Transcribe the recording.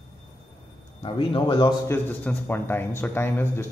Now we know velocity is distance upon time, so time is distance.